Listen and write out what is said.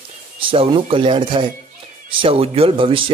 સૌનું કલ્યાણ થાય, સૌ ઉજ્જવલ ભવિષ્ય.